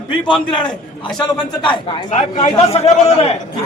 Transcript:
बी form दिला नाही, अशा लोकांचं काय? साहेब, कायदा सगळ्या बरोबर आहे.